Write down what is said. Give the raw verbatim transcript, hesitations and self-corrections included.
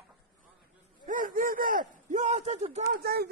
Hey, you also to go.